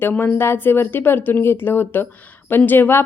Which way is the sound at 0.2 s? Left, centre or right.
Left.